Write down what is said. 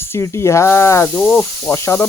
City. হ্যাঁ, ও অসাধারণ।